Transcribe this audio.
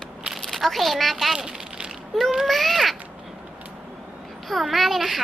โอเคมากัน นุ่มมาก หอมมากเลยนะคะ